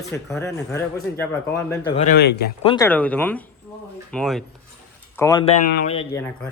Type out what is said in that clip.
છે ઘરે ને ઘરે પછી ને આપણા કમલબેન તો ઘરે વહી ગયા. કોણ ચડાવ્યું હતું મમ્મી? મોહિત. કમલબેન વહી ગયા એના ઘરે.